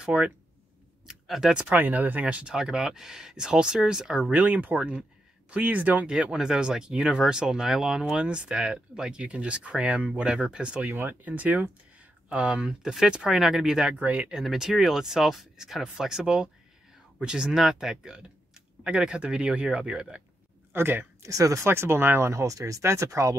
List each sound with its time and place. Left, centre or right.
0.0 s speech: centre
1.0 s a sound: centre
1.7 s speech: right
2.5 s speech: centre; by 6.1 s right
6.3 s speech: centre
13.9 s speech: right
14.3 s speech: centre
20.7 s speech: right
21.3 s speech: right
21.6 s speech: right
22.3 s speech: right